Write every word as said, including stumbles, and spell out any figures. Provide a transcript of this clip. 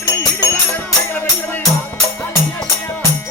ஈடில்லாத.